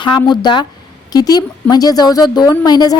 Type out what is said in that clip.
हा मुद्दा किती म्हणजे जवळजवळ 2 महिने झाले.